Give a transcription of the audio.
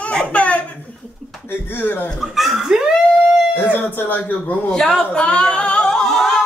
Baby. It good, ain't it? It's gonna taste like your grandma. Y'all.